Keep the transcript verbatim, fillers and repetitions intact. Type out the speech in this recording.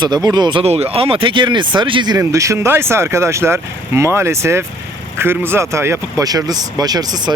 Da burada olsa da oluyor. Ama tekeriniz sarı çizginin dışındaysa arkadaşlar, maalesef kırmızı hata yapıp başarılı, başarısız.